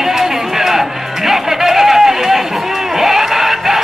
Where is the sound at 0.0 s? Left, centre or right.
Centre.